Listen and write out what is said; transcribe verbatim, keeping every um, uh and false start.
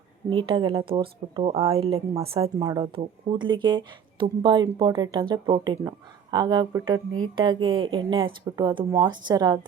ನೀಟಾಗೆಲ್ಲ ತೋರಿಸ್ಬಿಟ್ಟು oil ಹೆಂಗೆ massage ಮಾಡೋದು. ಕೂದಲಿಗೆ ತುಂಬ ಇಂಪಾರ್ಟೆಂಟ್ ಅಂದರೆ ಪ್ರೋಟೀನು. ಹಾಗಾಗ್ಬಿಟ್ಟು ನೀಟಾಗಿ ಎಣ್ಣೆ ಹಚ್ಬಿಟ್ಟು ಅದು ಮಾಯ್ಶ್ಚರ್ ಆದ.